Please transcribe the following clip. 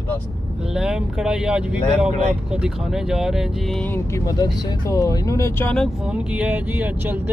Lamb कढ़ाई आज भी हम आपको दिखाने जा रहे हैं जी इनकी मदद से। तो इन्होंने अचानक फ़ोन किया है जी, आज चलते।